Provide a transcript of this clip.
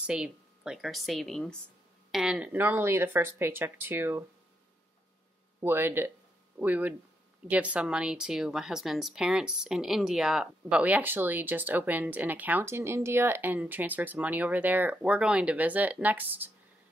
Save, like our savings. And normally the first paycheck too, we would give some money to my husband's parents in India, but we actually just opened an account in India and transferred some money over there. We're going to visit next